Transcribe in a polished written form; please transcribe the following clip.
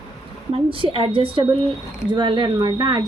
మంచి adjustable jewellery అనమాట.